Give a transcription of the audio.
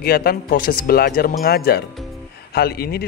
Kegiatan proses belajar mengajar. Hal ini.